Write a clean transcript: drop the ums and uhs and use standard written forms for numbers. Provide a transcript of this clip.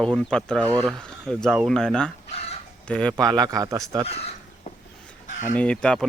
पत्रावर जाऊन आहे ना ते पाला खात असतात. आणि इथं आपण.